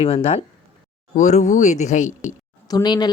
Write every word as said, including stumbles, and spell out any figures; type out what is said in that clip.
வந்தால் ஒருவு எதுகை. துணைநிலை.